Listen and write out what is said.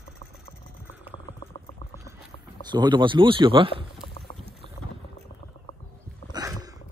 So, heute was los hier, wa?